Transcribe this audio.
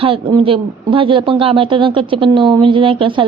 म्हणजे भाजीला पण काम येतात आणि कच्चे पण म्हणजे नाही का.